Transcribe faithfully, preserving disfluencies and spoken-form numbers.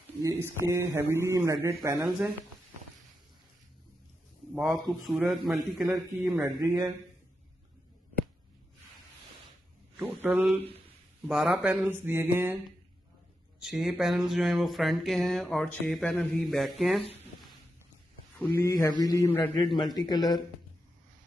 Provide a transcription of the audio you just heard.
ये इसके heavily embroidered panels हैं, बहुत खूबसूरत मल्टी कलर की एम्ब्रॉयडरी है। टोटल बारह पैनल्स दिए गए हैं, छह पैनल्स जो हैं वो फ्रंट के हैं और छह पैनल ही बैक के हैं। Fully heavily embroidered multi colour।